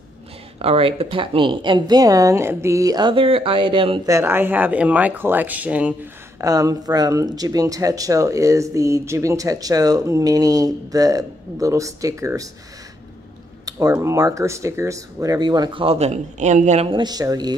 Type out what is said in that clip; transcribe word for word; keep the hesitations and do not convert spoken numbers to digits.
All right, the Pat Me. And then the other item that I have in my collection um, from Jibun Techo is the Jibun Techo mini, the little stickers or marker stickers, whatever you want to call them. And then I'm going to show you.